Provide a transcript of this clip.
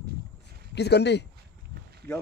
Kis kondi.